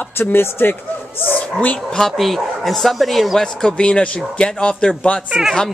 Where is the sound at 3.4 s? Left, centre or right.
Centre.